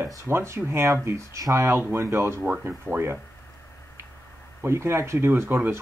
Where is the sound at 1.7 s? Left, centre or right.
Right.